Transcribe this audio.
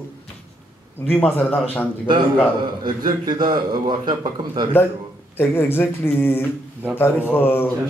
دوی ما سره دغه شان چې دا exactly دا واقعا په کوم تاریخ؟ دا exactly تاریخ.